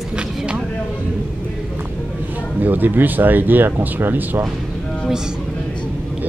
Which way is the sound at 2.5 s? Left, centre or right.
Right.